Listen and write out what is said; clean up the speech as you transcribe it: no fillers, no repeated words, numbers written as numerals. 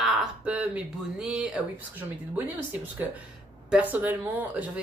Mes bonnets, oui, parce que j'en mettais des bonnets aussi, parce que personnellement, j'avais